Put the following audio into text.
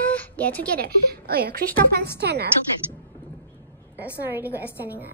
They are together. Oh yeah, Kristoff can stand up. That's not really good at standing up.